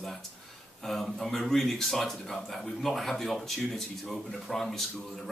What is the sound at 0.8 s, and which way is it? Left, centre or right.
Speech, centre.